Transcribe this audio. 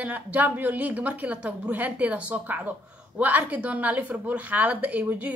Champions League markii la tago burhaanteeda soo kacdo. Waa arki doonaa Liverpool xaaladda ay wajihi.